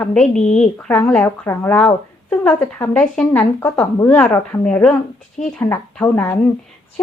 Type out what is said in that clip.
ำได้ดีครั้งแล้วครั้งเล่า ซึ่งเราจะทำได้เช่นนั้นก็ต่อเมื่อเราทำในเรื่องที่ถนัดเท่านั้น